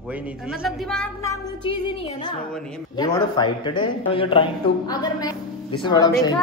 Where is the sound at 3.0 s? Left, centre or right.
Centre.